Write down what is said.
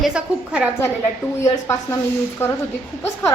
याचा खूप खराब झालेला, 2 इयर्सपासून मी यूज करत होती, खूपच खराब.